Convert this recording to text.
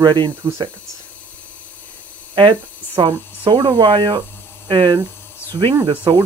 Ready in 2 seconds. Add some solder wire and swing the solder.